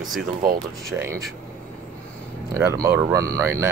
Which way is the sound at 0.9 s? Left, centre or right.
Centre.